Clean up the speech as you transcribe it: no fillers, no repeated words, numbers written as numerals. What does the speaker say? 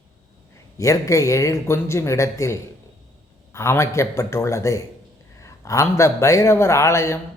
இயற்கை எழில் கொஞ்சும் இடத்தில் அமைக்கப்பட்டுள்ளது. அந்த பைரவர் ஆலயம்.